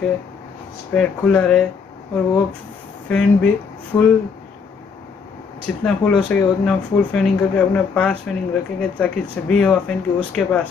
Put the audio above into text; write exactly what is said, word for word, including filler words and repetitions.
पेट खुला रहे और वो फैन भी फुल, जितना फुल हो सके उतना फुल फैनिंग करके अपने पास फैनिंग रखेंगे ताकि सभी हवा फैन के उसके पास।